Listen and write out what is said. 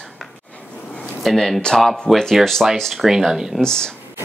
And then top with your sliced green onions.